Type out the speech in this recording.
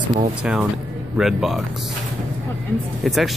Small town Redbox. It's actually